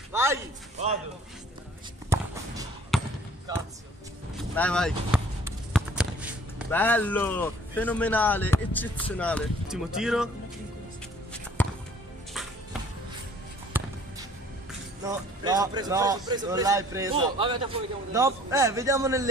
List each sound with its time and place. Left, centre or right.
0.1 s a sound: centre
0.8 s a man's voice: centre
2.0 s basketball bounce: centre
3.5 s a man's voice: centre
4.6 s speech: centre
11.6 s music: centre
13.7 s basketball bounce: centre
15.0 s a man's voice: centre